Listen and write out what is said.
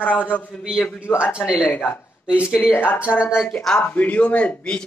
खड़ा हो जाओ फिर भी ये वीडियो अच्छा नहीं लगेगा। तो इसके लिए अच्छा रहता है कि आप वीडियो में बीच